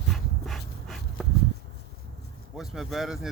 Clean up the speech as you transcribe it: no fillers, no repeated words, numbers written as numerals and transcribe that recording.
8 березня.